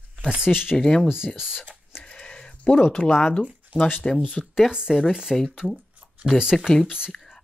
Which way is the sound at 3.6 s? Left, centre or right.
Right.